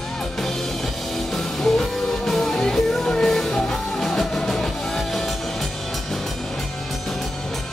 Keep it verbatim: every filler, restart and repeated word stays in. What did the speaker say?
Ooh, what you do it for?